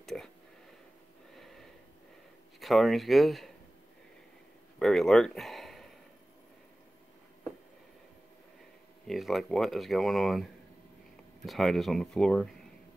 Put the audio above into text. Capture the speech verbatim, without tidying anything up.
His coloring is good. Very alert. He's like, what is going on? His hide is on the floor.